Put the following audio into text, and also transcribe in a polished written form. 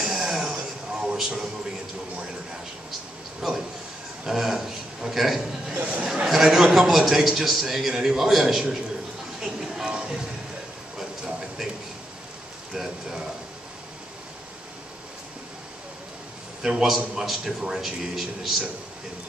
Well, you know, we're sort of moving into a more internationalist thing. I said, really? Okay. Can I do a couple of takes just saying it anyway? Oh, yeah, sure, sure. But I think that there wasn't much differentiation except in